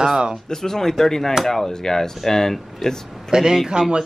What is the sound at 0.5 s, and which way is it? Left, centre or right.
Speech, centre.